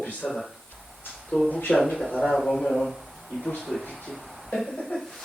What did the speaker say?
비슷하다. 또 혹시 압니까? 달아보면 이쁠 수도 있겠지.